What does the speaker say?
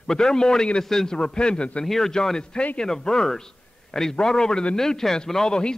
But they're mourning in a sense of repentance. And here John has taken a verse and he's brought it over to the New Testament, although he's